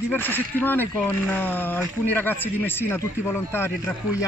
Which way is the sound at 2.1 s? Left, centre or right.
Centre.